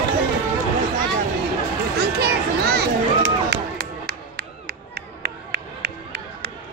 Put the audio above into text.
I don't care. Come on.